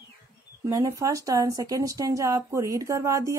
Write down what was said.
मैंने first and second stanza आपको read करवा दिया।